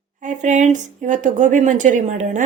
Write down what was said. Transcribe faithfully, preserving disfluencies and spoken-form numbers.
Hi friends, ಇವತ್ತು ಗೋಬಿ ಮಂಚೂರಿ ಮಾಡೋಣ.